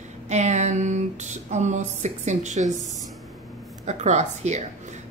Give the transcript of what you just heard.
and almost 6 inches across here.